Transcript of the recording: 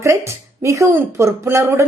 Margaret மிகவும் பொறுப்புணர்வுடன்.